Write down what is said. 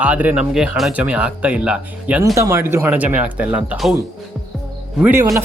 ಆದರೆ ನಮಗೆ ಹಣ ಜಮೆ ಆಗ್ತಾ ಇಲ್ಲ, ಎಂತ ಮಾಡಿದರೂ ಹಣ ಜಮೆ ಆಗ್ತಾ ಇಲ್ಲ ಅಂತ. ಹೌದು, ವಿಡಿಯೋವನ್ನು.